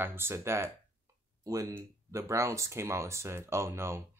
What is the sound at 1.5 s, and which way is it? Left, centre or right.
Speech, right.